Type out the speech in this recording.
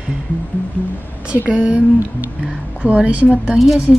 지금 9월에 심었던 히아신스.